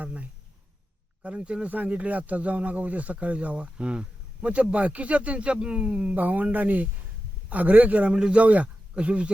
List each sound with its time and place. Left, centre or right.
0.0 s speech: right